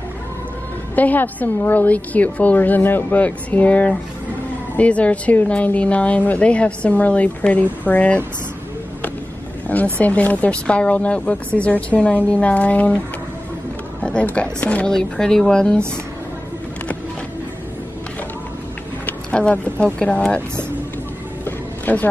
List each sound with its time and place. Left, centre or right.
0.9 s a woman's voice: left
9.9 s a woman's voice: centre
14.0 s a woman's voice: centre
19.0 s speech: centre
21.5 s roaring cats: left